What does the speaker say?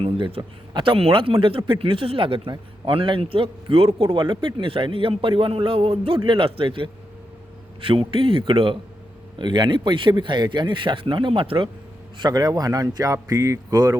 आणून द्यायचं. आता मुळात म्हटलं तर फिटनेसच लागत नाही. ऑनलाईनचं QR कोडवालं फिटनेस आहे आणि एम परिवहनला जोडलेलं असतं ते. शेवटी इकडं यांनी पैसे बी खायचे आणि शासनानं मात्र सगळ्या वाहनांच्या फी, कर.